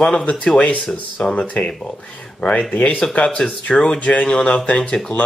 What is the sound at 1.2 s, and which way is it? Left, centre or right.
Speech, left.